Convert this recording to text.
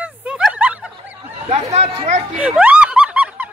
That's not twerking.